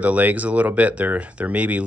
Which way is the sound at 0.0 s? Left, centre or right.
Right.